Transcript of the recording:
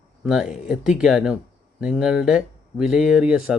എത്തിക്കാനും നിങ്ങളുടെ വിലയേറിയ.